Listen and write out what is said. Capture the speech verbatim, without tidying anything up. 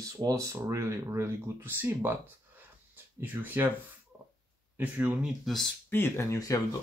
It's also really, really good to see. But if you have, if you need the speed and you have the